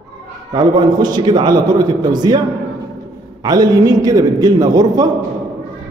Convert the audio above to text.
تعالوا بقى نخش كده على طرقة التوزيع. على اليمين كده بتجيلنا غرفة.